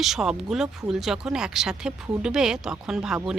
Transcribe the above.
সবগুলো ফুল যখন একসাথে ফুটবে তখন ভাবুন।